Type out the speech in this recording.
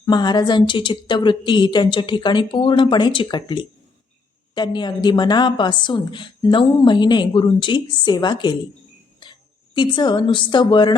महाराजांची चित्तवृत्ती त्यांच्या ठिकाणी पूर्णपणे चिकटली. त्यांनी अगदी मनापासून 9 महिने गुरूंची सेवा केली. तिचं नुसतं वर्ण.